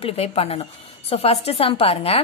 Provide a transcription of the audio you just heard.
Simplify பண்ணணும். So first sum பாருங்க.